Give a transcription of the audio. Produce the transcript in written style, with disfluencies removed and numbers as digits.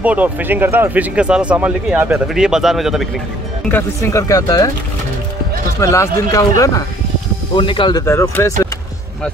Boat और fishing करता है और फिशिंग का सारा सामान लेके यहाँ पे आता है, फिर ये बाजार में जाता है बिकने के लिए। इनका फिशिंग करके आता है, उसमें लास्ट दिन का होगा ना वो निकाल देता है, फ्रेश।